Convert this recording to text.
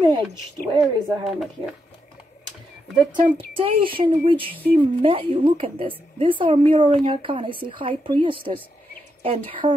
Where is the Hermit here? The temptation which he met, you look at this. These are mirroring arcana. See, High Priestess and